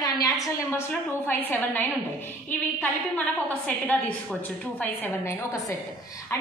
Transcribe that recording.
Natural నెంబర్స్లో 2, 5, 7, 9 ఉంటాయి. ఇవి కలిపి మనకు ఒక సెట్గా తీసుకోవచ్చు. 2, 5, 7, 9 ఒక సెట్.